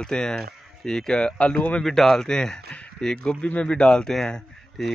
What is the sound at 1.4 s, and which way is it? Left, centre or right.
Speech, left.